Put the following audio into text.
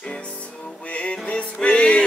Is to witness real.